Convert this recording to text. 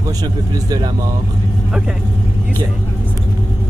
Approche un peu plus de la mort. Okay. You say it. You say it.